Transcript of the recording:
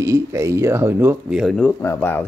Cái hơi nước, vì hơi nước là vào.